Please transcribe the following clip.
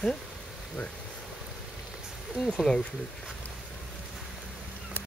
Hè? Nee. Ongelooflijk.